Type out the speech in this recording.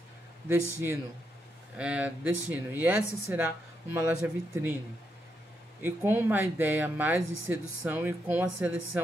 Destino. E essa será uma loja vitrine. E com uma ideia mais de sedução e com a seleção.